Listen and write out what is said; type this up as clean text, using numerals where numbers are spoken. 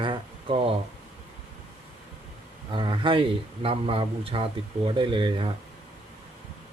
ฮะก็ ให้นำมาบูชาติดตัวได้เลยฮะ